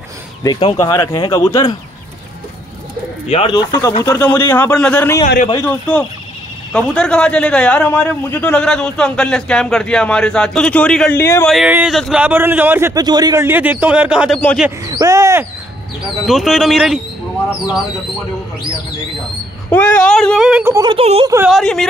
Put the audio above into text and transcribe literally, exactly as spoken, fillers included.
देखता हूँ कहाँ रखे हैं कबूतर। यार दोस्तों कबूतर तो मुझे यहाँ पर नजर नहीं आ रहे भाई। दोस्तों कबूतर कहाँ चले गए यार हमारे? मुझे तो लग रहा है दोस्तों अंकल ने स्कैम कर दिया हमारे साथ, तो चोरी कर लिए भाई सब्सक्राइबर ने हमारे छत पे चोरी कर लिए। देखता हूँ यार कहाँ तक पहुंचे। वे दोस्तों ये तो मेरे लिए तुम्हारा बुरा हाल कर दूंगा, देखो कर दिया, मैं लेके जा रहा हूँ। ओए यार मैं इनको पकड़ता हूँ दोस्तों यार, ये मेरा।